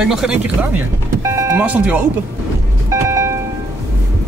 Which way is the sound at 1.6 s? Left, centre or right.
Centre.